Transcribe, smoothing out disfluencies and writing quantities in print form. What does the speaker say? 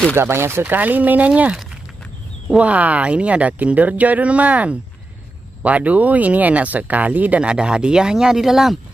Juga banyak sekali mainannya. Wah, ini ada Kinder Joy teman-teman. Waduh, ini enak sekali dan ada hadiahnya di dalam.